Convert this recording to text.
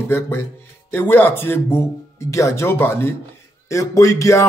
Ìbẹ́pẹ, ewé àti egbò igi àjẹ́ òbàlẹ̀, èpo igi.